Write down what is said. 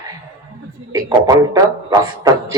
এই কপালটা রাস্তার যে